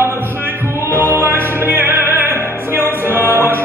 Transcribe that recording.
Przykułaś mnie, związałaś.